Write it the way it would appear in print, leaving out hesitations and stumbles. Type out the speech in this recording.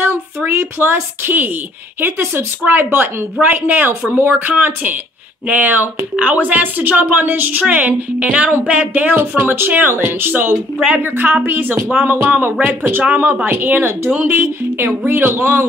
3 plus key. Hit the subscribe button right now for more content. Now, I was asked to jump on this trend, and I don't back down from a challenge. So grab your copies of Llama Llama Red Pajama by Anna Dundi and read along